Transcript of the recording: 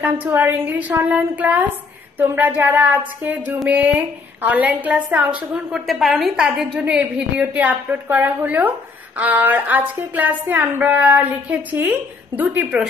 Welcome to our English online class. তোমরা যারা আজকে জুমে অনলাইন ক্লাসে অংশগ্রহণ করতে পারোনি, তাদের জন্য এই ভিডিওটি আপলোড করা হলো। আর আজকে ক্লাসে আমরা লিখেছি দুটি প্রশ্ন।